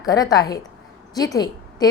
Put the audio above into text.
करत आहेत, जिथे ते.